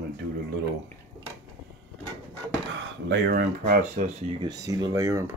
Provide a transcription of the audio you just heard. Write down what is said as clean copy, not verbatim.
I'm gonna do the little layering process so you can see the layering.